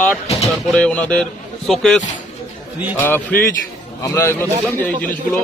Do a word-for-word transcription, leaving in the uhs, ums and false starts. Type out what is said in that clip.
তারপরে ওনাদের showcase, fridge, আমরা এগুলো দেখলাম যে এই জিনিসগুলো।